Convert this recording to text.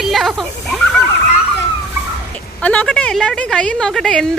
നോക്കട്ടെ, എല്ലാവരുടെയും കൈ നോക്കട്ടെ. എന്ത്?